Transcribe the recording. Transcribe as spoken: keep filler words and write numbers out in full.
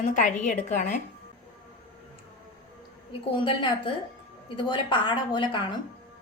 ഒന്ന് കഴുകിയെടുക്കുകയാണേ. ഈ കൂന്തലിനകത്ത് ഇതുപോലെ പാട പോലെ കാണും.